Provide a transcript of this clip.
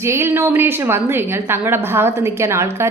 Jail nomination വന്നു കഴിഞ്ഞാൽ തങ്ങളുടെ ഭാഗത്ത് നിൽക്കാൻ ആൾക്കാർ.